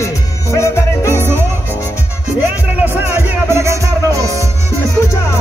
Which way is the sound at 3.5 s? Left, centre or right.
Right.